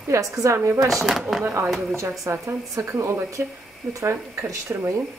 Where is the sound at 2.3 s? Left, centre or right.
Right.